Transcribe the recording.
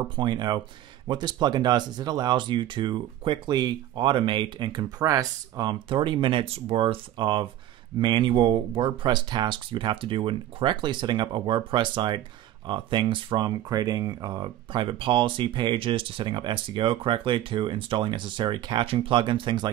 4.0. What this plugin does is it allows you to quickly automate and compress 30 minutes worth of manual WordPress tasks you would have to do when correctly setting up a WordPress site. Things from creating private policy pages to setting up SEO correctly to installing necessary caching plugins, things like